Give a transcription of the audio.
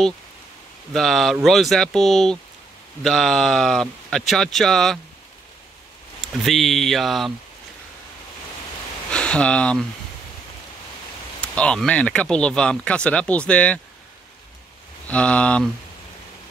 The rose apple, the achacha, the oh man, a couple of custard apples there.